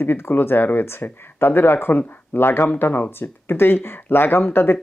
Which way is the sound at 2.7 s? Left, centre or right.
Left.